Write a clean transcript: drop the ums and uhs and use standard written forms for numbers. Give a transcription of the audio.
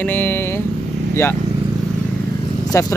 Ini ya. Safe.